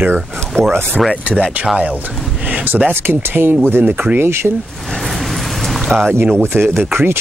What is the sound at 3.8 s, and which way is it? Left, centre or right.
Speech, right.